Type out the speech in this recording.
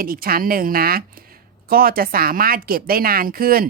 อีกชั้นหนึ่งนะ ก็จะสามารถเก็บได้นานขึ้น